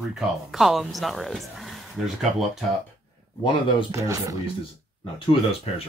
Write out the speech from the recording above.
Three columns. Columns, not rows. Yeah. There's a couple up top. One of those pairs at least is, no, two of those pairs are.